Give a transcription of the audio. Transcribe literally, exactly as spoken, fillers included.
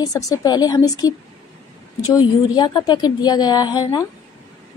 सबसे पहले हम इसकी जो यूरिया का पैकेट दिया गया है ना।